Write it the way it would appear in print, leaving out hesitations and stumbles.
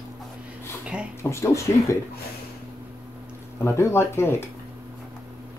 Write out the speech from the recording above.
Okay. I'm still stupid. And I do like cake.